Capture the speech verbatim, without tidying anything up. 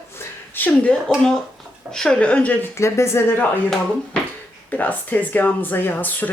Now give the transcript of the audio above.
Şimdi onu şöyle öncelikle bezelere ayıralım. Biraz tezgahımıza yağ sürelim.